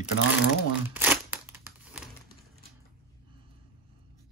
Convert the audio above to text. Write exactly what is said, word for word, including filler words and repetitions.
Keep it on rolling.